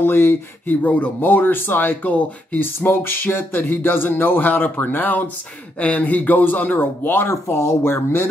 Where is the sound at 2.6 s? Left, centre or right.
Left.